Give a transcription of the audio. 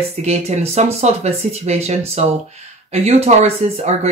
Investigating some sort of a situation. So you Tauruses are going